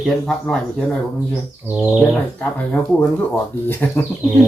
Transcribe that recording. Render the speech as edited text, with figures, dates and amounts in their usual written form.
ขียนพระน้อยไปเขียนไว้ผมซื่อ โอ้ เขียนไว้กลับให้แม่ครูมันคือออกดี โอ้